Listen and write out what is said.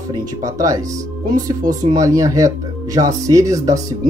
frente e para trás, como se fosse uma linha reta. Já as seres da segunda